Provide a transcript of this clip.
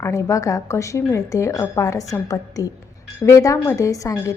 आणि बघा कशी मिळते अपार संपत्ती. वेदामध्ये सांगितले.